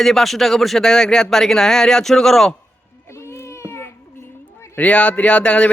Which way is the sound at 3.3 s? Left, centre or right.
Left.